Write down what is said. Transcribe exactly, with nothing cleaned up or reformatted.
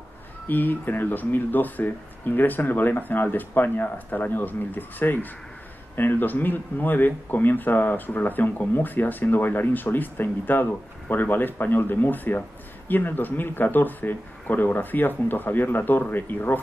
Y que en el dos mil doce ingresa en el Ballet Nacional de España hasta el año dos mil dieciséis. En el dos mil nueve comienza su relación con Murcia, siendo bailarín solista invitado por el Ballet Español de Murcia, y en el dos mil catorce coreografía junto a Javier Latorre y Roja.